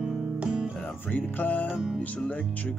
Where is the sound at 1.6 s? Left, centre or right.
Centre.